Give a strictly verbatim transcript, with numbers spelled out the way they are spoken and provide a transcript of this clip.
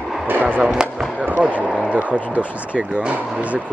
Pokazał mi, będę chodził, będę chodził do wszystkiego. Ryzykuję.